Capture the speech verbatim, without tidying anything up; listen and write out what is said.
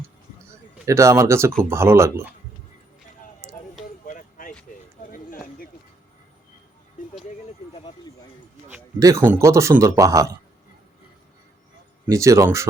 এটা আমার কাছে খুব ভালো লাগলো। দেখুন কত সুন্দর পাহাড়, নিচের অংশ।